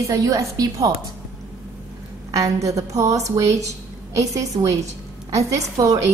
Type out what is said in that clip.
Is a USB port, and the power switch, AC switch, and this four.